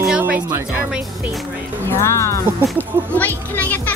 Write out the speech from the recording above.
No, rice cakes are my favorite. Yeah. Wait, can I get that?